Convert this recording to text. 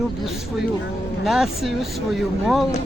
Люблю свою націю, свою мову.